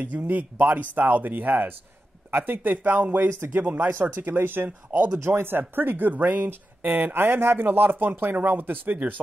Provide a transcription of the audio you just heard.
Unique body style that he has. I think they found ways to give him nice articulation. All the joints have pretty good range, and I am having a lot of fun playing around with this figure. So